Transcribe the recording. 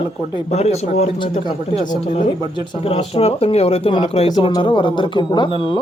అంటే ఇప్పటికే ప్రకటించింది కాబట్టి అసెంబ్లీలో ఈ బడ్జెట్ రాష్ట్ర వ్యాప్తంగా ఎవరైతే మనకు రైతులు ఉన్నారో వారందరికీ కూడా.